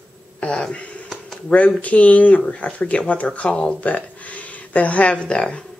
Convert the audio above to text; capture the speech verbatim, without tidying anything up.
uh, Road King, or I forget what they're called, but they'll have the